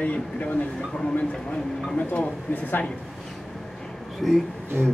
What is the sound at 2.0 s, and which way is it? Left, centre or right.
Speech, left.